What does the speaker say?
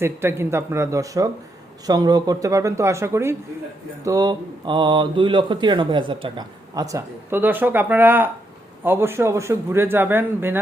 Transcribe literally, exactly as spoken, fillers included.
সেটটা কিন্তু আপনারা দর্শক সংগ্রহ করতে পারবেন। তো আশা করি তো দুই লক্ষ তিরানব্বই হাজার টাকা। আচ্ছা, তো দর্শক আপনারা অবশ্যই অবশ্যই ঘুরে যাবেন।